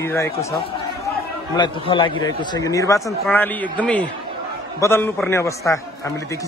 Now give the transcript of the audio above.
रहेको छ। मलाई दुःख लागिरहेको छ। यो निर्वाचन प्रणाली एकदमै बदल्नुपर्ने अवस्था हामीले देखि।